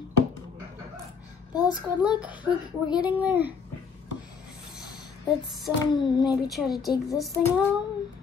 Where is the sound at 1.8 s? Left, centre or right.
Centre.